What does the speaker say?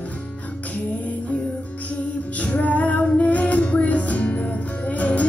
How can you keep drowning with nothing?